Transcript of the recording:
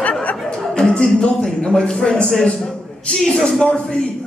And it did nothing. And my friend says, Jesus, Murphy!